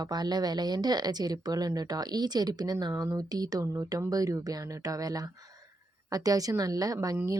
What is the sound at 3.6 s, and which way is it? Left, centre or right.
Speech, right.